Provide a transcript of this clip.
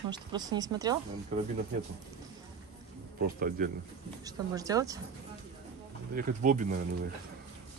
Может, ты просто не смотрел? Наверное, карабинов нету. Просто отдельно. Что будешь делать? Ехать в Оби, наверное, заехать.